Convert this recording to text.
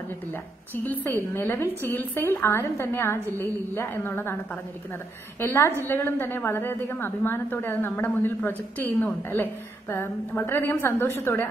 പറഞ്ഞിട്ടില്ല. നിലവിൽ ചികിത്സയിൽ ആരും തന്നെ ആ ജില്ലയിൽ ഇല്ല എന്നുള്ളതാണ് പറഞ്ഞിരിക്കുന്നത്. എല്ലാ ജില്ലകളും തന്നെ വളരെയധികം അഭിമാനത്തോടെ അത് നമ്മുടെ മുന്നിൽ പ്രൊജക്ട് ചെയ്യുന്നുണ്ട് അല്ലെ, വളരെയധികം സന്തോഷത്തോടെ.